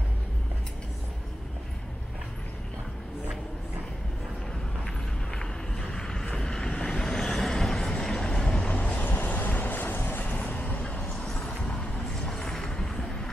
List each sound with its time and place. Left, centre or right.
5.8 s vehicle: centre; by 10.8 s left
11.3 s vehicle: left
12.2 s music: centre